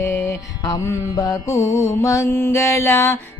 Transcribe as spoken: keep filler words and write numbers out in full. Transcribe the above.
అంబకు మంగళ.